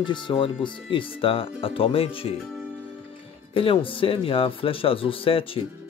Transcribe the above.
Onde esse ônibus está atualmente. Ele é um CMA Flecha Azul 7.